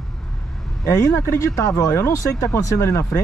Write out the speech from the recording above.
É inacreditável, ó. Eu não sei o que tá acontecendo ali na frente.